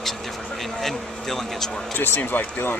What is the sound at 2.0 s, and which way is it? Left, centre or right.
Speech, left.